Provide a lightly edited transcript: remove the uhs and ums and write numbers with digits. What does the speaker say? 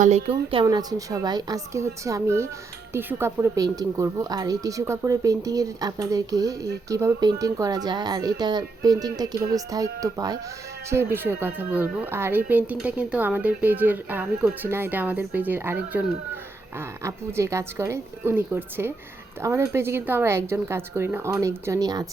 আলাইকুম, কেমন আছেন সবাই? আজকে হচ্ছে আমি টিস্যু কাপড়ে পেন্টিং করব। আর এই টিস্যু কাপড়ের পেন্টিংয়ের আপনাদেরকে কিভাবে পেন্টিং করা যায় আর এটা পেন্টিংটা কিভাবে স্থায়িত্ব পায় সেই বিষয়ে কথা বলবো। আর এই পেন্টিংটা কিন্তু আমাদের পেজের, আমি করছি না, এটা আমাদের পেজের আরেকজন আপু যে কাজ করে উনি করছে। তো আমাদের পেজে কিন্তু আমরা একজন কাজ করি না, অনেকজনই আছে।